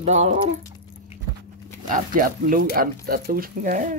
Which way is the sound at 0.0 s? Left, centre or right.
Right.